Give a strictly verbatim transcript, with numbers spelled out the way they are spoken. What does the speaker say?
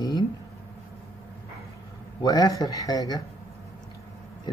واخر حاجة.